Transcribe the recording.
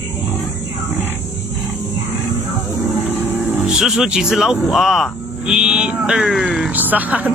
数数几只老虎啊！1、2、3。